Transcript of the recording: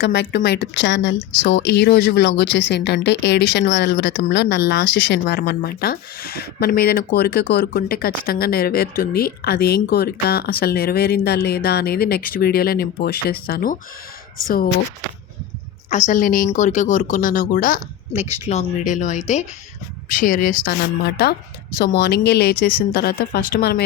Welcome back to my YouTube channel. So ఈరోజు vlog వచ్చేసి ఏంటంటే 7 శనివారాల వ్రతంలో నా లాస్ట్ శనివారం అనమాట. మనం ఏదైనా కోరిక కోరుకుంటే ఖచ్చితంగా నెరవేరుతుంది. అదేం కోరిక, అసలు నెరవేరిందా లేదా అనేది నెక్స్ట్ వీడియోలో నేను పోస్ట్ చేస్తాను. సో అసలు నేను ఏం కోరిక కోరుకున్నానో కూడా నెక్స్ట్ లాంగ్ వీడియోలో అయితే షేర్ చేస్తాను అనమాట. సో మార్నింగే లేచేసిన తర్వాత ఫస్ట్ మనం